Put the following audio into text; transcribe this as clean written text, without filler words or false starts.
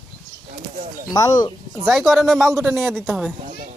মাল যাই করেন ওই মাল দুটো নিয়ে দিতে হবে।